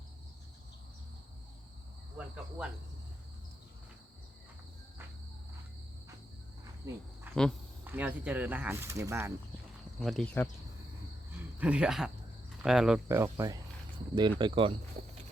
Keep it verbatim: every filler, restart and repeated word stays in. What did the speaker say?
อ้วนก็อ้วน นี่ อืม แมวที่เจริญอาหารในบ้าน สวัสดีครับ เดี๋ยว ป้ารถไปออกไป เดินไปก่อน